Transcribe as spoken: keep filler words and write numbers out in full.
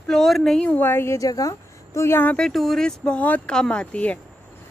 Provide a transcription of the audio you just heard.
Explore नहीं हुआ है ये जगह, तो यहाँ पे टूरिस्ट बहुत कम आती है।